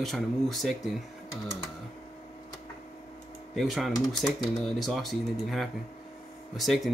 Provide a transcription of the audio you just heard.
Trying to move Sexton. They were trying to move Sexton this offseason. It didn't happen. But Sexton